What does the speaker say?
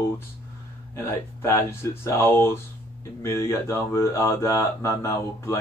And like 5 to 6 hours, immediately got done with all that, my mind was blank.